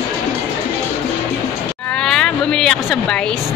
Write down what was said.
Bumili ako sa Vice.